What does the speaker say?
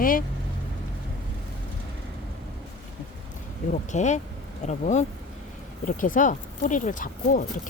이렇게 여러분 이렇게 해서 뿌리를 잡고 이렇게.